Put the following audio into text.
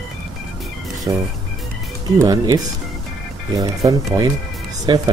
So D1 is 11.7.